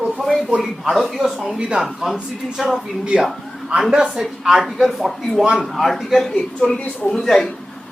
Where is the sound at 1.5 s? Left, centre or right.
Centre.